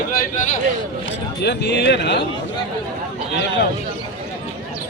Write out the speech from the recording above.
నీవేనా?